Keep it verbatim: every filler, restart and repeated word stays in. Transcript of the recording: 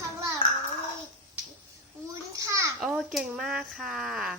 ข้างหลังมี วุ้นค่ะ โอ้เก่งมากค่ะ